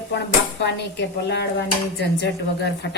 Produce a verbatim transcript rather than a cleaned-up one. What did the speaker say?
પણ બાફવાની કે પલાળવાની ઝંઝટ વગર. ફટા.